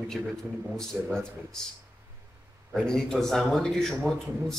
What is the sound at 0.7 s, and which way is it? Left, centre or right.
Speech, centre.